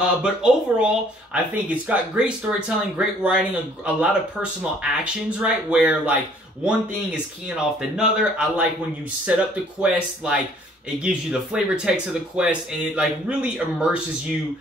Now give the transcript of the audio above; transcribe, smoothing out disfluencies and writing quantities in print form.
But overall, I think it's got great storytelling, great writing, a lot of personal actions, right? Where like one thing is keying off another. I like when you set up the quest, like it gives you the flavor text of the quest, and it like really immerses you.